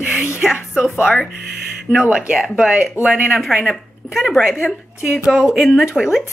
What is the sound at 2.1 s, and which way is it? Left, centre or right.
Speech, centre.